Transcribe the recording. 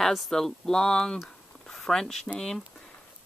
Has the long French name.